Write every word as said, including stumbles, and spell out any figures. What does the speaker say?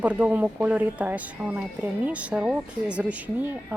Бордовому кольорі теж вони прямі, широкі, зручні.